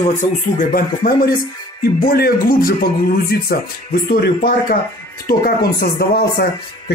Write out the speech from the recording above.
Услугой Bank of Memories и более глубже погрузиться в историю парка, в то, как он создавался,